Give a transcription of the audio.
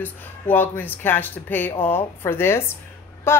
Walgreens cash to pay all for this. But